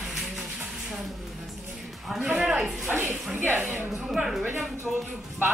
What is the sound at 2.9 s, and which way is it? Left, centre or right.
Speech, right.